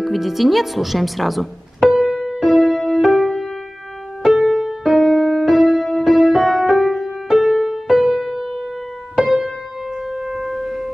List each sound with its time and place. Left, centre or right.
0.0 s speech: centre
2.2 s music: centre
2.5 s music: centre
10.2 s wind instrument: centre